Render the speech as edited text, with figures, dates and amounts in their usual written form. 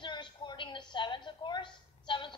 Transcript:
Recording the sevens, of course. Sevens.